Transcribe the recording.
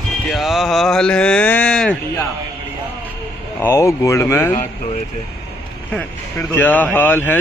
क्या हाल है? आओ गोल्डमैन, क्या हाल है?